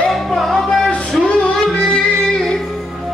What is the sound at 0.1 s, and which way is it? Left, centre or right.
Music, centre.